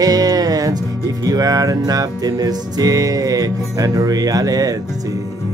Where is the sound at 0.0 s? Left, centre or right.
Right.